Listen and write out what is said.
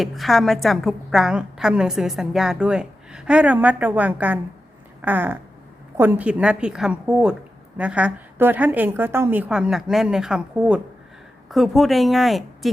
ค่ามัดจำทุกครั้งทำหนังสือสัญญาด้วย ให้ระมัดระวังการ คนผิดนัดผิดคำพูดนะคะ ตัวท่านเองก็ต้องมีความหนักแน่นในคำพูด คือพูดได้ง่ายจริง